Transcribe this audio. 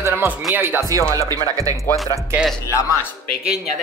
Tenemos mi habitación, es la primera que te encuentras, que es la más pequeña de